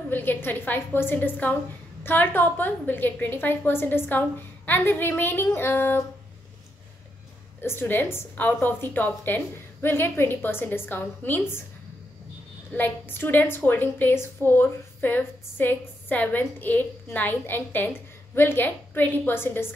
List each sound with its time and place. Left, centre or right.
0.1 s a woman's voice: left
7.6 s a woman's voice: left
12.7 s a woman's voice: left